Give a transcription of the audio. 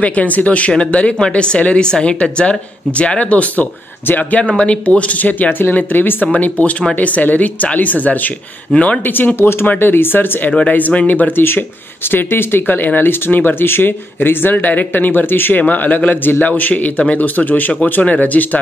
Vacancy તો છે અને દરેક માટે સેલેરી 60,000. જ્યારે દોસ્તો, જે 11 નંબરની પોસ્ટ છે ત્યાંથી લઈને 23 નંબરની પોસ્ટ માટે સેલેરી 40,000 છે. Non teaching post માટે રિસર્ચ એડવર્ટાઇઝમેન્ટની ભરતી છે, સ્ટેટિસ્ટિકલ એનાલિસ્ટની ભરતી છે, રિજનલ ડાયરેક્ટરની ભરતી છે. એમાં અલગ અલગ જિલ્લાઓ છે એ તમે દોસ્તો જોઈ શકો છો અને રજિસ્ટ્રાર.